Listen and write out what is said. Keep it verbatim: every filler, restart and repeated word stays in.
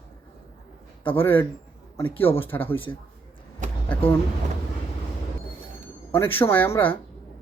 তারপরে মানে কী অবস্থাটা হয়েছে। এখন অনেক সময় আমরা।